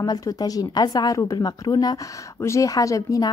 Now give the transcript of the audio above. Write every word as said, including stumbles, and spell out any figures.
عملته طاجين ازعر وبالمقرونه وجي حاجة بنينه.